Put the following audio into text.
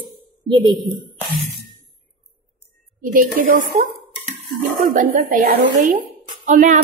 ये देखिए दोस्तों, बिल्कुल बनकर तैयार हो गई है। और मैं।